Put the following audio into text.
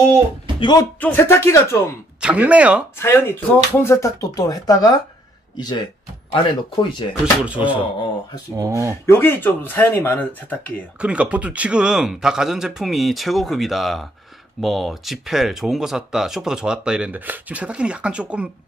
이거 좀 세탁기가 좀 작네요. 사연이 좀 손 세탁도 또 했다가 이제 안에 넣고 이제 그렇죠. 할 수 있고. 요게 좀 사연이 많은 세탁기예요. 그러니까 보통 지금 다 가전제품이 최고급이다. 뭐 지펠 좋은 거 샀다, 쇼파도 좋았다 이랬는데 지금 세탁기는 약간 조금.